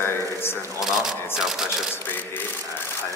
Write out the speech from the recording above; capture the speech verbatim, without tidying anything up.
It's an honor, it's our pleasure to be here.